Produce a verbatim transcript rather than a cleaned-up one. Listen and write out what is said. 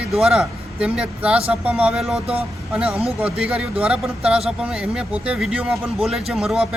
દ્વારા તેમને ત્રાસ આપવામાં આવેલો હતો અને અમુક અધિકારીઓ દ્વારા પણ ત્રાસ આપવામાં, એમને પોતે વિડીયોમાં પણ બોલેલ છે મરવા.